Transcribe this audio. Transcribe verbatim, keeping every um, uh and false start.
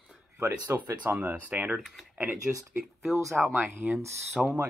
But it still fits on the standard, and it just, it fills out my hands so much.